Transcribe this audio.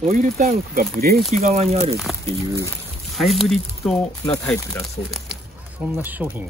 オイルタンクがブレーキ側にあるっていうハイブリッドなタイプだそうです。そんな商品。